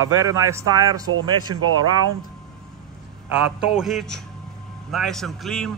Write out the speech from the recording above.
Very nice tires, all matching all around. Tow hitch, nice and clean.